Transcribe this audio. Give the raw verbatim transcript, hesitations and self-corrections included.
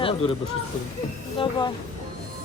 Давай до риби щось будемо. Давай.